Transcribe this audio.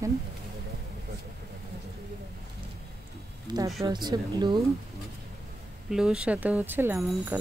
তারপর হচ্ছে ব্লু, ব্লুর সাথে হচ্ছে লেমন কালার।